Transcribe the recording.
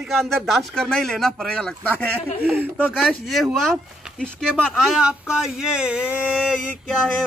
का अंदर डांस करना ही लेना पड़ेगा लगता है। तो गाइस ये हुआ, इसके बाद आया आपका ये क्या है?